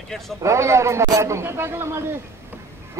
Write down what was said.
ರೋಹಿ ಅವರಿಂದ ಬ್ಯಾಟಿಂಗ್.